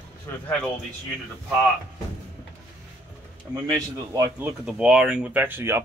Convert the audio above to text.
So we've had all this unit apart and we measured it, like, look at the wiring. We've actually